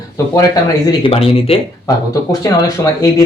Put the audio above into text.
তো পরেরটা আমরা ইজিলি কি বানিয়ে নিতে পারবো। তো কোশ্চেন অনেক সময় এ বি।